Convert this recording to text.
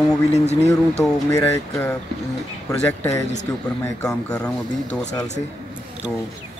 Automobile engineer हूँ, तो मेरा एक प्रोजेक्ट है जिसके ऊपर मैं काम कर रहा हूँ अभी 2 साल से। तो।